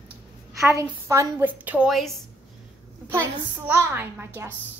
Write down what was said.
Having fun with toys. Playing with slime, I guess.